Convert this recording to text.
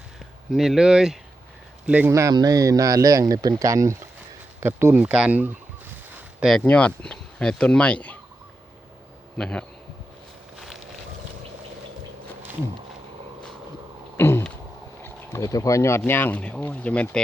นี่เลย เร่งน้ำในหน้าแล้งนี่เป็นการกระตุ้นการแตกยอดให้ต้นไม้นะครับ โดยเฉพาะยอดยางเนี่ย โอ้ย จะแม่นแต